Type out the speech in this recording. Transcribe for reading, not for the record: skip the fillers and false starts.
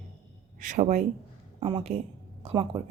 সবাই আমাকে ক্ষমা করবেন।